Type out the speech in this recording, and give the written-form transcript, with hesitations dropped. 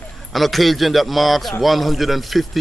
An occasion that marks 150